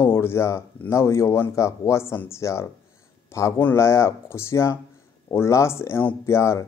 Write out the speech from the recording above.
ऊर्जा, नव यौवन का हुआ संचार। फागुन लाया खुशियाँ, उल्लास एवं प्यार।